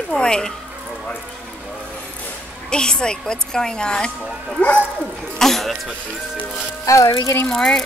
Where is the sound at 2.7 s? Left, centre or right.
Centre.